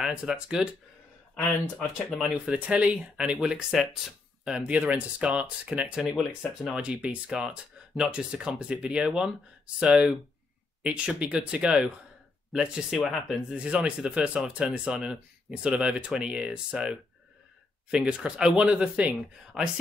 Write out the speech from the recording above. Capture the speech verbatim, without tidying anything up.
So that's good. And I've checked the manual for the telly, and it will accept um, the other end's a SCART connector, and it will accept an R G B SCART, not just a composite video one. So it should be good to go. Let's just see what happens. This is honestly the first time I've turned this on in, in sort of over twenty years. So fingers crossed. Oh, one other thing. I see.